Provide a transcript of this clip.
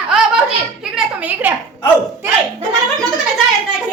अ भाऊजी, इकडे तुम्ही, इकडे. औ. तुम्हाला म्हटलं होतं का नाही जायचं नाही घरी.